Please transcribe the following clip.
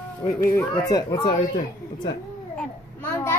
Wait, wait, wait. What's that? What's that right there? What's that? Mom,